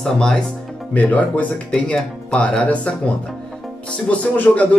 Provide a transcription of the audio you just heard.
Mais, melhor coisa que tem é parar essa conta. Se você é um jogador